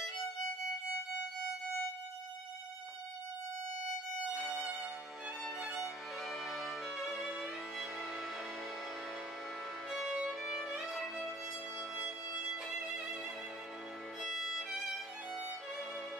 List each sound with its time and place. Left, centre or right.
4.3 s violin: centre
5.6 s music: centre
9.8 s violin: centre
10.8 s music: centre
12.0 s music: centre
14.2 s violin: centre